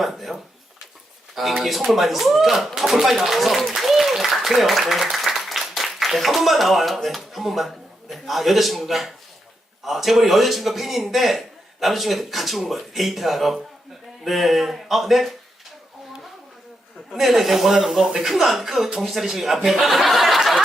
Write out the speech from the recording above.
안 돼요? 아, 이게 선물 많이 있으니까 커플 빨리 나와서. 네, 그래요. 네. 네, 한 분만 나와요. 네, 한 분만. 네. 아, 여자친구가. 아, 제가 보니 여자친구가 팬인데 남자친구가 같이 온 거예요. 데이트하러. 네. 아, 네. 네네, 네, 원하는 거. 네, 큰 거 안, 그 정신 차리시고 앞에.